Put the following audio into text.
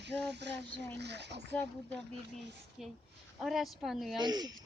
Wyobrażenie o zabudowie wiejskiej oraz panujących.